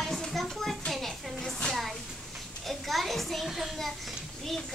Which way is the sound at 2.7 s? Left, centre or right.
Centre.